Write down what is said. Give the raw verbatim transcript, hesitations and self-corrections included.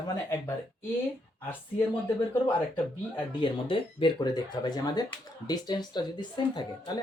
মানে একবার এ আর সি এর মধ্যে বের করবো, আর একটা বি আর ডি এর মধ্যে বের করে দেখতে হবে যে আমাদের ডিস্টেন্সটা যদি সেম থাকে তাহলে।